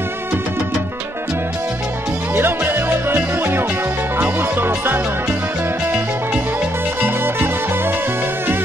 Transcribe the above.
Y el hombre del voto del puño, Augusto Lozano.